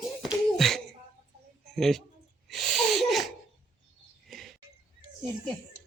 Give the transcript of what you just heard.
चिरके।